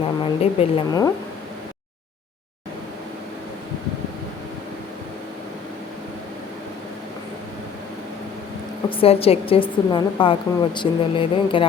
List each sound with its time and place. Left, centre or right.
0.2 s a woman's voice: centre
8.9 s a woman's voice: left